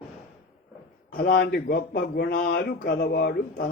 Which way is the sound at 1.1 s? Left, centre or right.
Left.